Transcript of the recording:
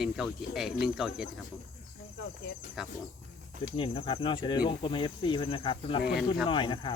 197เอ้ย197ครับผม 197 ครับผม จุดเน้นนะครับเนอกจะได้วงกลม FC เพิ่นนะครับสำหรับคนทุนน้อยนะครับ